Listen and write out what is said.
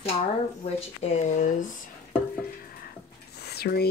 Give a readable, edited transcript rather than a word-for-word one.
Flour, which is 3.